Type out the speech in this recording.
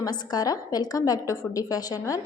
ನಮಸ್ಕಾರ, welcome back to Foodie Fashion World.